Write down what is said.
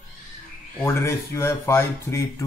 Old ratio है 5 3 2।